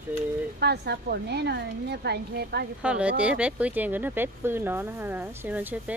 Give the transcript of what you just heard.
Ba sao bỏ nè nó nè phải thuê ba. Họ lỡ thì bé bự chuyện cái nó bé bự nó nó sẽ mình sẽ bé.